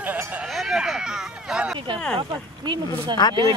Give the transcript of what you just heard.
Happy.